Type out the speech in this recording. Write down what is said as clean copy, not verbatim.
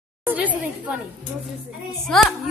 Do something funny. What's up?